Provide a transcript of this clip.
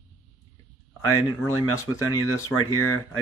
I didn't really mess with any of this right here. I